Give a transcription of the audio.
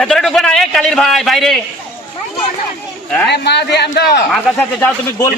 ভেতরে ঢুকবে না, এই কালির ভাই, বাইরে। হ্যাঁ? ᱢᱟ ᱫᱤ ᱟᱢ ᱫᱚ᱾ মার কাছে আছে, যাও তুমি গোল।